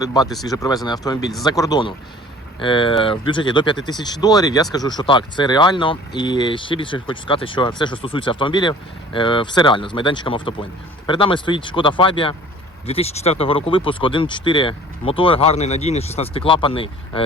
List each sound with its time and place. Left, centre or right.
0.0 s speech: centre